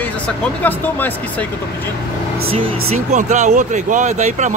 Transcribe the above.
Essa Kombi gastou mais que isso aí que eu tô pedindo. Se encontrar outra igual, é daí pra mais.